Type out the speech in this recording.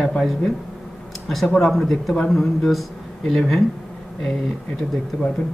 App আসবে। আসার পর আপনি দেখতে পারবেন উইন্ডোজ 11, এটা দেখতে পারবেন।